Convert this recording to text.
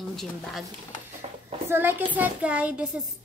Gym bag. So like I said guys, this is